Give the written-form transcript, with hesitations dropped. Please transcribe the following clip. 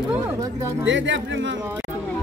दे दे अपने मामा।